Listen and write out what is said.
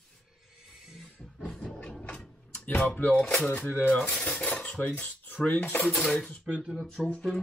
Jeg er blevet optaget af det der Train Simulator spil, det der togspil.